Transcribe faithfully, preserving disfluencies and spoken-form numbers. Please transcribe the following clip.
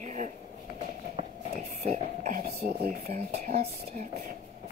Here. They fit absolutely fantastic.